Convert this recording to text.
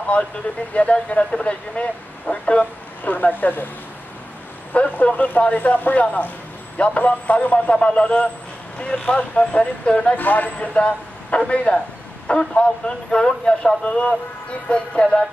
Aykırı bir yerel yönetim rejimi hüküm sürmektedir. Söz konusu tarihten bu yana yapılan kayyum atamaları birkaç münferit örnek haricinde tümüyle Kürt halkının yoğun yaşadığı il ve ilçelerde.